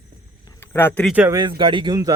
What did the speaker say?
रात्रीच्या वेळेस गाडी घेऊन जा.